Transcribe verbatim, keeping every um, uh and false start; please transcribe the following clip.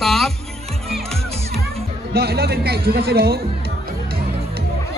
Tám. Đợi lớp bên cạnh chúng ta sẽ đấu.